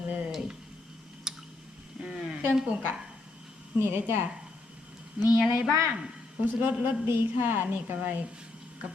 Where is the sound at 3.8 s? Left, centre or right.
Right.